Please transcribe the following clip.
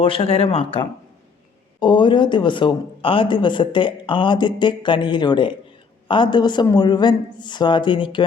സന്തോഷകരമാക്കാം. ഓരോ ദിവസവും ആ ദിവസത്തെ ആദ്യത്തെ കണിയിലൂടെ ആ ദിവസം മുഴുവൻ സ്വാധീനിക്കുവാൻ.